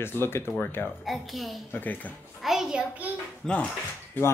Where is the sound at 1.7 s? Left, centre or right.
Left.